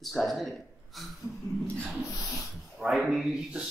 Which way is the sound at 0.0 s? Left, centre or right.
Centre.